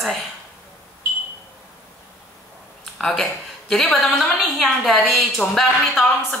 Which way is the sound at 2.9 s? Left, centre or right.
Centre.